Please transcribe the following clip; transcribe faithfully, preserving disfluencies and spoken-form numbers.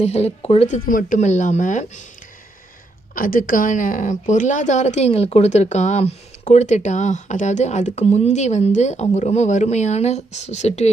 கொடுத்தது மட்டும் இல்லாமல் அதுக்கான பொருளாதாரத்தையும் எங்களுக்கு கொடுத்துருக்கான், கொடுத்துட்டான். அதாவது அதுக்கு முந்தி வந்து அவங்க ரொம்ப வறுமையான சுச்சுவே.